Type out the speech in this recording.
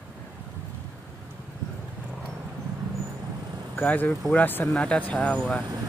Guys अभी पूरा सन्नाटा छाया हुआ है।